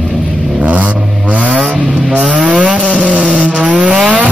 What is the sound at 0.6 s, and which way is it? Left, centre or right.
Vehicle, right.